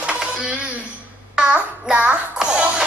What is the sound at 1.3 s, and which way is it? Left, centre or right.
Child singing, right.